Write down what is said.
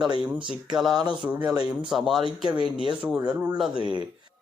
சிக்கலான சூழ்நிலையும் சமாளிக்க வேண்டிய சூழல் உள்ளது.